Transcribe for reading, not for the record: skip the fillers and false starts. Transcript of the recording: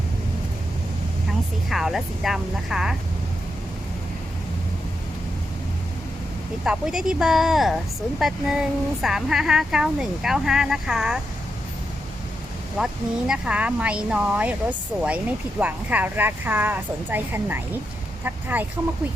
ทั้งสีขาวและสีดำนะคะ ติดต่อปุ้ยได้ที่เบอร์ 0813559195 นะคะล็อตนี้นะคะ ไม่น้อย รถสวยไม่ผิดหวังค่ะ ราคาสนใจคันไหน ทักทายเข้ามาคุย